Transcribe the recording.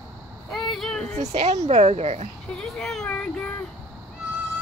It's a hamburger. It's a hamburger.